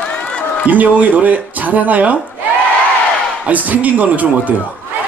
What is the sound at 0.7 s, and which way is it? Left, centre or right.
A man's voice, right.